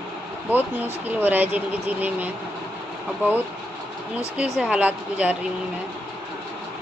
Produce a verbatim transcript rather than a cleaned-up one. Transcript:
बहुत मुश्किल हो रहा है ज़िंदगी जीने में और बहुत मुश्किल से हालात गुजार रही हूँ मैं।